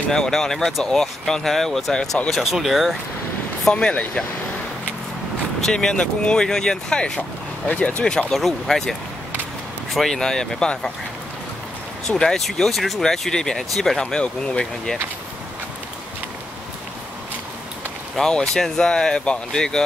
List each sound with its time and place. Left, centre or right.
0.1 s speech: centre
3.7 s speech: centre
5.6 s speech: centre
9.9 s speech: centre
12.1 s speech: centre
18.1 s speech: centre